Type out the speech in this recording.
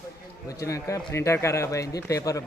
వచ్చినాక ప్రింటర్ ఖరాబ్ అయింది, పేపర్.